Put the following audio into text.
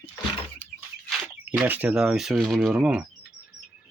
İlaç tedavisi uyguluyorum ama.